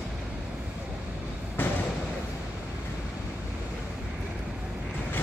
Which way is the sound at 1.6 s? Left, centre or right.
Left.